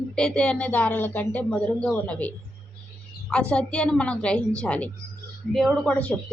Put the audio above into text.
తేనె దారల కంటే మధురంగా ఉన్నవి. ఆ సత్యాన్ని మనం గ్రహించాలి. దేవుడు కూడా చెప్తూ.